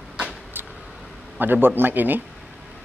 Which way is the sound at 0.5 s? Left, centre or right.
Right.